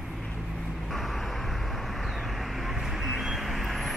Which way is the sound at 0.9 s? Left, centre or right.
Centre.